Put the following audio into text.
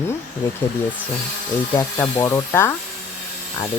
রেখে দিয়েছে। এইটা একটা বড়টা আর।